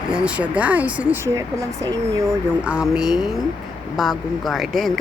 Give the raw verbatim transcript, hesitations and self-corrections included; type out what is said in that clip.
Yan siya guys, sinishare ko lang sa inyo yung aming bagong garden.